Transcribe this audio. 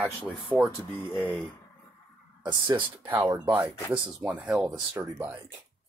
Actually for it to be a assist powered bike, but this is one hell of a sturdy bike.